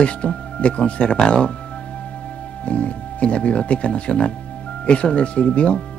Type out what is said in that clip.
Puesto de conservador en la Biblioteca Nacional. Eso le sirvió.